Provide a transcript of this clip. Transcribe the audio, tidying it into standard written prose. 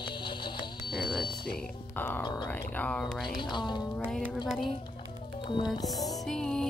Here, let's see. Alright, alright, alright, everybody. Let's see.